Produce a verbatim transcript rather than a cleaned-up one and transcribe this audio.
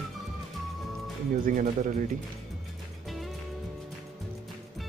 I'm using another L E D.